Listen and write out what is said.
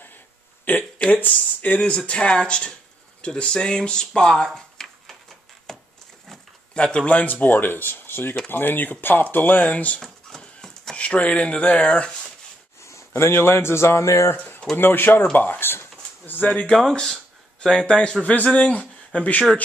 It is attached to the same spot that the lens board is. So you could, and then you could pop the lens straight into there, and then your lens is on there with no shutter box. This is Eddie Gunks saying thanks for visiting, and be sure to